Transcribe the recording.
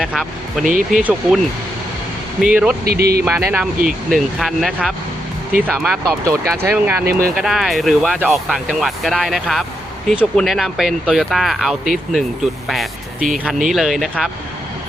นะครับ วันนี้พี่โชกุน มีรถดีๆ มาแนะนำอีก 1 คันนะครับ ที่สามารถตอบโจทย์การใช้งานในเมืองก็ได้ หรือว่าจะออกต่างจังหวัดก็ได้นะครับ พี่โชกุนแนะนำเป็น Toyota Altis 1.8 G คันนี้เลยนะครับ